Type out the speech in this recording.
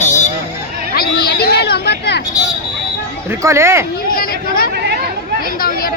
ಅಲ್ಲಿ ಎದಿ ಮೇಲೆ 9. ರಿಕೋಲಿ. ಹಿಂದ್ ಏನೈತ್ ನೋಡು, ಹಿಂದ ಅವ್ನ್.